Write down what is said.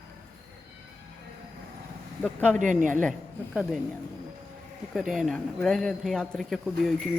ഇതൊക്കെ അവർ തന്നെയാണ് അല്ലേ? ഇതൊക്കെ അത് തന്നെയാണ്. ഇതൊക്കെ ഒരേനാണ്. ഇവിടെ രഥയാത്രയ്ക്കൊക്കെ ഉപയോഗിക്കുന്ന.